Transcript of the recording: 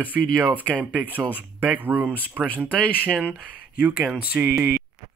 The video of GamePixels Backrooms presentation, you can see.